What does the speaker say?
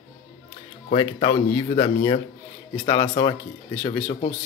Como é que tá o nível da minha instalação aqui. Deixa eu ver se eu consigo.